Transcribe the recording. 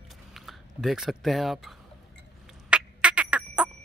देख सकते हैं आप।